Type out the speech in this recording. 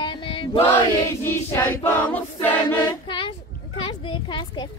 Bo jej dzisiaj pomóc chcemy. Każdy kaskę.